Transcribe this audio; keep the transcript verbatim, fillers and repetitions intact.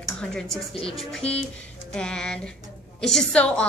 a hundred sixty H P, and it's just so awesome.